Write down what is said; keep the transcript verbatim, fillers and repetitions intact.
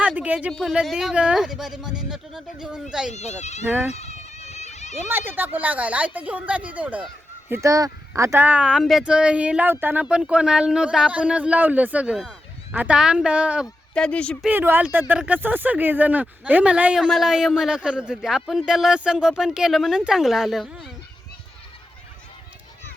हादग्याची फुलं दे ग. भारी भारी म्हणे नटू नटू घेऊन जाईल परत. हा. हे माती टाकू लागायला आई तर घेऊन जाते तेवढं. इथं आता आंब्याचं हे लावताना पण कोणाला नव्हतं, आपणच लावलं सगळं. आता आंब्या त्या दिवशी पेरू आलता तर कसं सगळेजण हे मला, हे मला, हे मला करत होते. आपण त्याला संगोपन केलं म्हणून चांगलं आलं. हम्म.